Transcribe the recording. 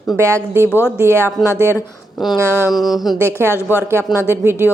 Bag দিব, দিয়ে আপনাদের দেখে আসবো আর কি আপনাদের ভিডিও।